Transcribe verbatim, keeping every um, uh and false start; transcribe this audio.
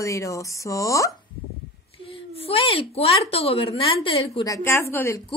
Poderoso. Fue el cuarto gobernante del curacazgo del Cusco.